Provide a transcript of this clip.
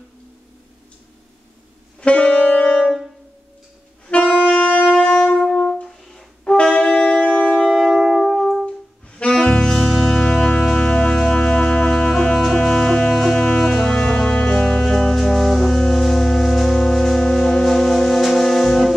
(no speech)